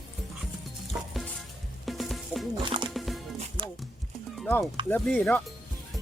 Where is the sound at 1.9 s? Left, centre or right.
Centre.